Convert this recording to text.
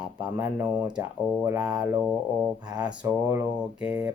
Appamāṇo ca oḷāro obhāso loke